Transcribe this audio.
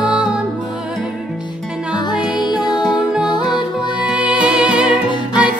Onward, and I know not where. I